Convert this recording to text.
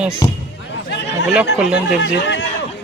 Block করলেন দেবজিৎ।